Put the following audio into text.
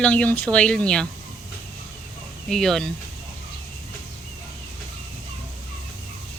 Lang yung soil niya. Ayun.